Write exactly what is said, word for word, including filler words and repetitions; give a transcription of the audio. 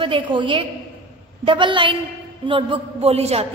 देखो ये double line notebook बोली जाती।